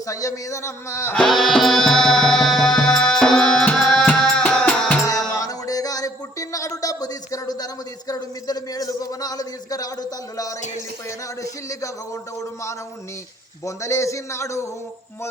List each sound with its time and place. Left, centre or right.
0.1 s a man's voice: left
1.1 s music: centre
5.0 s a sound: left
13.7 s a man's voice: left